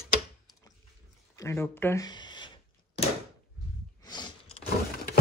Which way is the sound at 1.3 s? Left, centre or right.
Centre.